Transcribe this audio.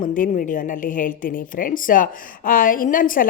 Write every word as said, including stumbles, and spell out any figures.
ಮುಂದಿನ ವಿಡಿಯೋನಲ್ಲಿ ಹೇಳ್ತೀನಿ ಫ್ರೆಂಡ್ಸ್. ಇನ್ನೊಂದು ಸಲ.